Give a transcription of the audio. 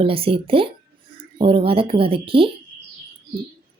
சேர்த்து ஒரு வதக்கு வதக்கி.